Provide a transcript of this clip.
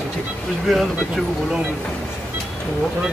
कुछ भी हो तो बच्चे को बोला हूँ।